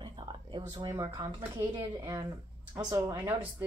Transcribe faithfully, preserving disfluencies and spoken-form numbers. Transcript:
I thought. It was way more complicated, and also I noticed